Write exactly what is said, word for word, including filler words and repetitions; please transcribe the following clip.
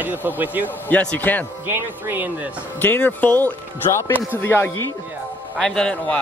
I do the flip with you? Yes, you can. Gainer three in this. Gainer full, drop into the Yagi. Yeah. I haven't done it in a while.